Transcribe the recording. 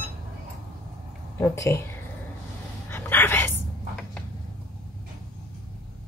Okay. I'm nervous.